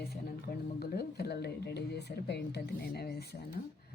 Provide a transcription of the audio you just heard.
వేసాను అనుకోండి ముగ్గులు. పిల్లలు రెడీ చేశారు, పెయింట్ అది నేనే వేసాను.